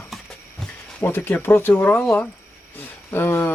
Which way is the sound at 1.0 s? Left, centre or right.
Left.